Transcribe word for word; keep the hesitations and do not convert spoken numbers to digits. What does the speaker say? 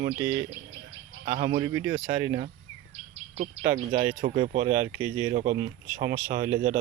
মোটামুটি আহামরি ভিডিও ছাড়ি না, টুকটাক যায় চোখে পড়ে আর কি, যে এরকম সমস্যা হইলে যেটা।